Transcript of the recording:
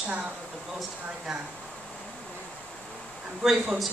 Child of the Most High God. I'm grateful to